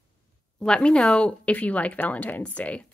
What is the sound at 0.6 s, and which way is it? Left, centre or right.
Speech, centre.